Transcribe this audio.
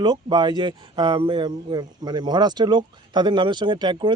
লোক বা এই যে মানে মহারাষ্ট্রের লোক, তাদের নামের সঙ্গে ট্যাগ করে।